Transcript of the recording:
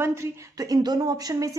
13। तो इन दोनों ऑप्शन में से।